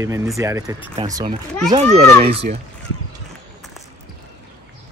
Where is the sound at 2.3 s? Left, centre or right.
Right.